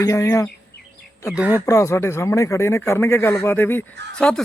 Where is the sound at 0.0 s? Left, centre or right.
Left.